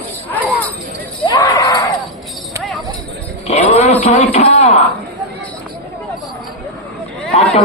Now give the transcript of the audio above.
కేక.